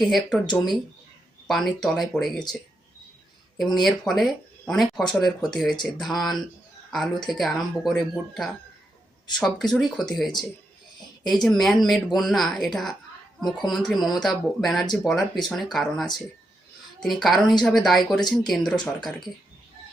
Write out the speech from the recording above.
Hectare জমি পানির তলায় পড়ে গেছে এবং এর ফলে অনেক ফসলের ক্ষতি হয়েছে। ধান, আলু থেকে আরম্ভ করে ভুট্টা সব কিছুরই ক্ষতি হয়েছে। এই যে ম্যান মেড বন্যা, এটা মুখ্যমন্ত্রী মমতা ব্যানার্জি বলার পেছনে কারণ আছে। তিনি কারণ হিসাবে দায়ী করেছেন কেন্দ্র সরকারকে।